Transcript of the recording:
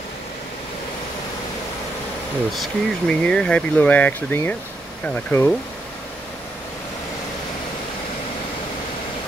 Well, excuse me here, happy little accident. Kind of cool.